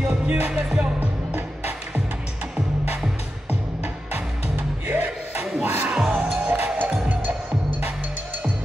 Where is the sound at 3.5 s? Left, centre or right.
Right.